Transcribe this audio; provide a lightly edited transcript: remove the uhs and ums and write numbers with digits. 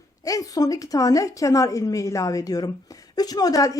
En son 2 tane kenar ilmeği ilave ediyorum. 3 model.